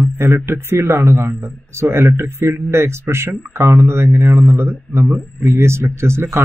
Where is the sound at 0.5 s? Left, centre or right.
Right.